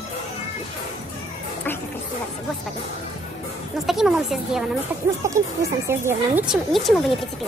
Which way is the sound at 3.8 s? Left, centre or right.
Centre.